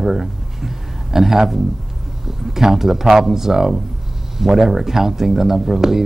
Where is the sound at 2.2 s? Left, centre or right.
Centre.